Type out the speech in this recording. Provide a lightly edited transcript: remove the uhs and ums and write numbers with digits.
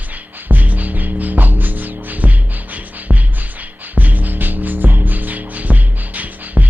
(no speech)